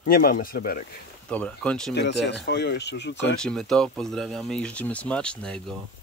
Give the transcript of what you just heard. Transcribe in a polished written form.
Nie mamy sreberek. Dobra, kończymy Teraz ja swoją jeszcze rzucę. Kończymy to, pozdrawiamy i życzymy smacznego.